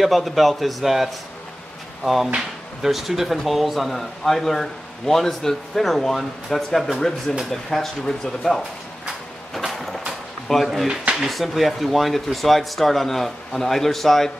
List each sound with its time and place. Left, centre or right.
0.0 s speech: centre
2.8 s speech: centre
9.7 s a sound: centre
10.5 s speech: centre
10.9 s speech: centre
11.2 s speech: centre